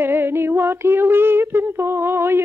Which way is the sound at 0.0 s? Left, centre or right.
Right.